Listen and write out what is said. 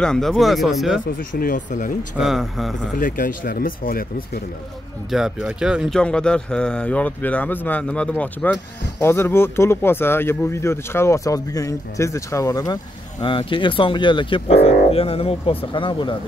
Telegramda bu asosiy. Asosiy shuni yozsalaring chiqadi. Biz qilayotgan ishlarimiz, faoliyatimiz ko'rinadi. Gap yo'q aka, imkon qadar yoritib beramiz. Men nima demoqchiman? Hozir bu to'lib qolsa, agar bu videoni chiqarib yuborsa, hozir bugun tezda chiqarib yuboraman. Keyin ehson qilganlar kelib qolsa, yana nima bo'lib qolsa, qanaqa bo'ladi?